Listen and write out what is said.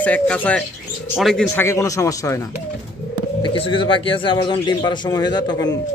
এক কাঁচায় অনেকদিন থাকে, কোনো সমস্যা হয় না। কিছু কিছু পাখি আছে আবার যখন ডিম পাড়ার সময় হয়ে যায় তখন।